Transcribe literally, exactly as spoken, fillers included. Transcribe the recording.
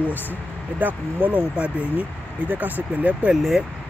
Wọ̀ sí. Ẹ dákun, mọ́lọ́run bá bẹ̀ yín, ẹ jẹ́ ká ṣe pẹ̀lẹ́pẹ̀lẹ́.